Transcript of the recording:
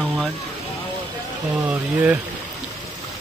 हूँ आज। और ये।